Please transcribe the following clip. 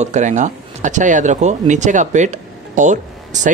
करेंगे। अच्छा याद रखो, नीचे का पेट और साइड।